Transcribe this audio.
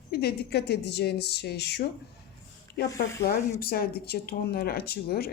Bir de dikkat edeceğiniz şey şu. Yapraklar yükseldikçe tonları açılır.